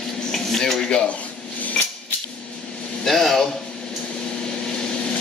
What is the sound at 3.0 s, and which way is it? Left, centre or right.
Speech, centre.